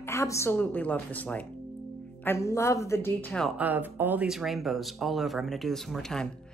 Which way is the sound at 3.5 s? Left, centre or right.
Right.